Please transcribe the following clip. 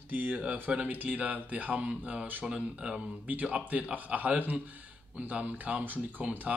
Die Fördermitglieder, die haben schon ein Video-Update erhalten und dann kamen schon die Kommentare.